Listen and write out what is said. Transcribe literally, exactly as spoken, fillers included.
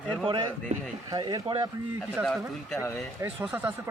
এরপরে দেরি হয়ে হ্যাঁ, এরপরে আপনি কি চাষ করবেন? তুলতে হবে। এই শসা চাষের।